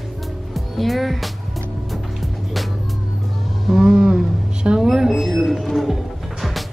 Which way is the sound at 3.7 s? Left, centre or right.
Centre.